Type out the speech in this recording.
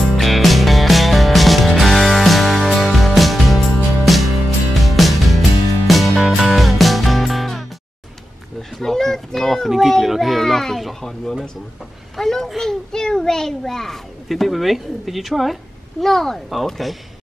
She's laughing and giggling. I can hear her laughing. She's like hiding behind there somewhere. I don't think do very well. Did you with me? Did you try? No. Oh, okay.